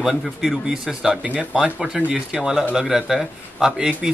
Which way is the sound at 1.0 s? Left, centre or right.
Centre.